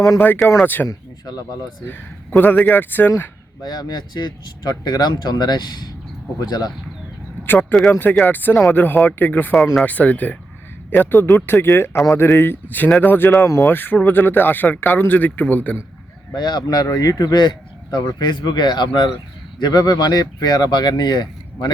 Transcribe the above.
রহমান ভাই কেমন আছেন? ইনশাল্লাহ ভালো আছি। কোথা থেকে আসছেন? ভাই আমি আছি চট্টগ্রাম চন্দনাইশ উপজেলা। চট্টগ্রাম থেকে আসছেন আমাদের হক এগ্রো ফার্ম নার্সারিতে। এত দূর থেকে আমাদের এই ঝিনাইদহ জেলা মহেশপুর উপজেলাতে আসার কারণ যদি একটু বলতেন। ভাইয়া আপনার ইউটিউবে তারপর ফেসবুকে আপনার যেভাবে মানে পেয়ারা বাগান নিয়ে মানে।